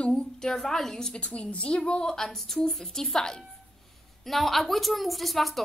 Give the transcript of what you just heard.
Their values between 0 and 255. Now I'm going to remove this mask.